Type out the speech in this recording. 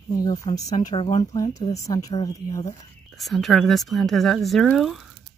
You go from center of one plant to the center of the other. The center of this plant is at 0.